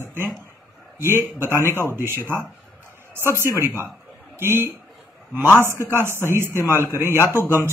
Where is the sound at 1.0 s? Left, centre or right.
Right.